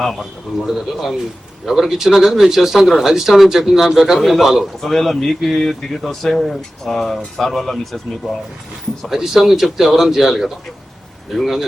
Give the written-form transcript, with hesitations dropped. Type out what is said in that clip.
మరదలు. ఎవరికి ఇచ్చినా కానీ మేము చేస్తాం కదా. అధిష్టానం చెప్పిన దాని ప్రకారం మేము ఫాలో అవుతాం. ఒకవేళ మీకు టికెట్ వస్తే సార్ వాళ్ళ మిస్సెస్ మీకు అధిష్టానం చెప్తే ఎవరైనా చేయాలి కదా, మేము కానీ.